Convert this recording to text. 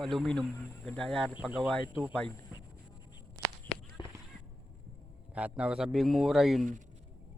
Aluminum, ganda yari paggawa ay 2.5. Kahit na sabing mura yun.